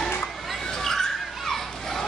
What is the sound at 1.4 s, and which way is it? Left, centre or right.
Children playing, centre.